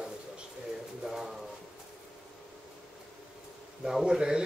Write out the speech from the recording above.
Parámetros. La URL.